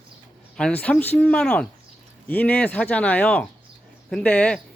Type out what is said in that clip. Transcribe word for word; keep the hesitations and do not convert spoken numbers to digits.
한 삼십만 원 이내에 사잖아요. 근데